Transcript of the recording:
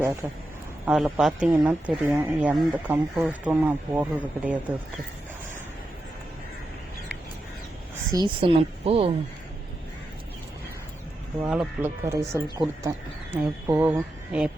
அதில் பார்த்தீங்கன்னா தெரியும், எந்த கம்போஸ்ட்டும் நான் போடுறது கிடையாது. அதுக்கு சீசன் அப்போது வாழைப்பழ கரைசல் கொடுத்தேன். எப்போது?